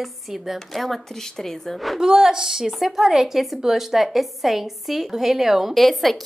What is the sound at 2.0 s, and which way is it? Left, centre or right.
A woman's voice, centre.